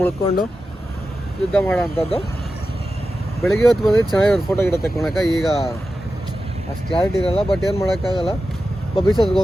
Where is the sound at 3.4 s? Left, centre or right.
Centre.